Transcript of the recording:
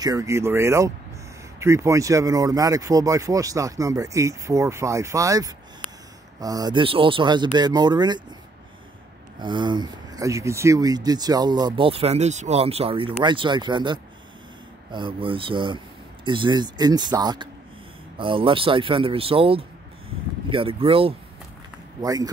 Cherokee Laredo, 3.7 automatic 4x4, stock number 8455. This also has a bad motor in it. As you can see, we did sell both fenders. Well, I'm sorry, the right side fender is in stock. Left side fender is sold. You got a grill, white and